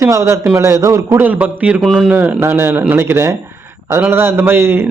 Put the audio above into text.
அவதாரத்து மேலே ஏதோ ஒரு கூடுதல் பக்தி இருக்கணும்னு நான் நினைக்கிறேன். அதனால தான் இந்த மாதிரி.